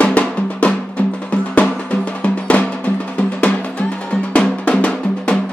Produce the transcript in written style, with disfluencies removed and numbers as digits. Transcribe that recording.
(no speech)